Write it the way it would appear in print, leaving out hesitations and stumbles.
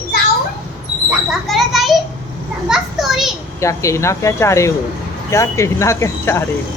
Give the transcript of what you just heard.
जाऊन जगाकडे जाईल, जगाच तोडीन. क्या कहना क्या चाह रहे हो? क्या कहना क्या चाह रहे हो?